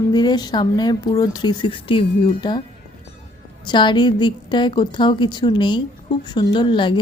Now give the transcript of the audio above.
মন্দিরের সামনের পুরো 360 ভিউটা, চারিদিকটায় কোথাও কিছু নেই, খুব সুন্দর লাগে।